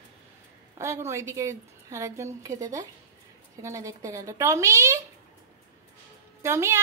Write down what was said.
ও এখন ওইদিকে আর একজন খেতে দেয়, সেখানে দেখতে গেল। টমি, টমি।